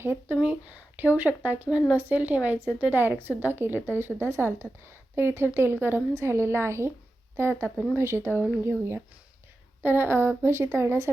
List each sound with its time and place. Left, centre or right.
0.0 s a woman's voice: right